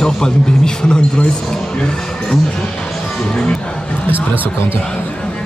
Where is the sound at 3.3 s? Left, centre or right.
Left.